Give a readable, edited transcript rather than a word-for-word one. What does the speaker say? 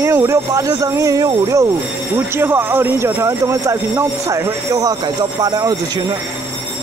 15689311565，无接话209台湾东会在屏东彩绘优化改造8辆2子群了。